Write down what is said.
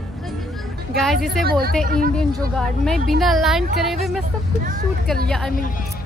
Guys इसे बोलते हैं इंडियन जुगाड़। मैं बिना लैंड करे हुए मैं सब कुछ शूट कर लिया। I mean.